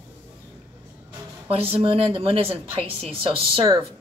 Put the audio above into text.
What is the moon in? The moon is in Pisces. So serve.